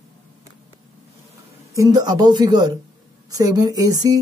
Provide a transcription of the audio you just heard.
In the above figure, segment AC